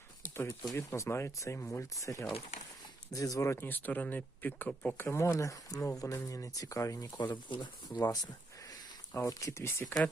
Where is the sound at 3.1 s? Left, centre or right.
Left.